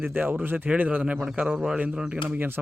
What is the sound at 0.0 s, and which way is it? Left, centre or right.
Speech, right.